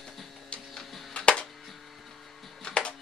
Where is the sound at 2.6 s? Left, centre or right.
Left.